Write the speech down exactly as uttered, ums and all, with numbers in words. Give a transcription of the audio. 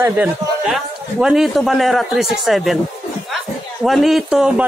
Seven. Juanito Valera three six seven. Juanito.